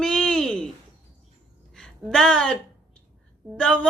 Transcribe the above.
Me that the.